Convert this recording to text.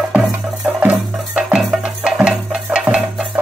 (no speech)